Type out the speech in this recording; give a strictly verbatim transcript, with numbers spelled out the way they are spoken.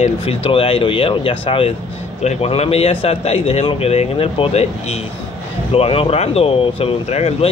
El filtro de aire, ¿oyeron? Ya saben. Entonces cojan la medida exacta y dejen lo que dejen en el pote y lo van ahorrando o se lo entregan al dueño.